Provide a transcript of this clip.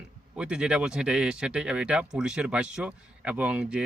ওইতে যেটা বলছেন সেটাই, এটা পুলিশের ভাষ্য। এবং যে